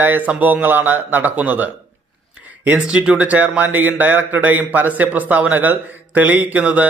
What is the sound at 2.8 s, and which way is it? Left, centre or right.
Speech, centre.